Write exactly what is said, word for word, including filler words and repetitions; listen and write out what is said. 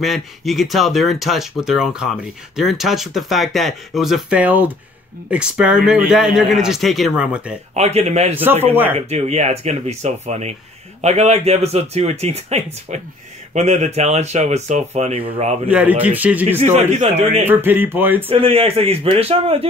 Man, you can tell they're in touch with their own comedy. They're in touch with the fact that it was a failed experiment with that, and they're going to just take it and run with it. I can imagine something Self-aware. They're gonna do. Yeah, it's going to be so funny. Like, I like the episode two of Teen Titans when, when they're the talent show was so funny with Robin. Yeah, and he keeps changing his story He's like, he's not doing it for pity points. And then he acts like he's British. I'm gonna do.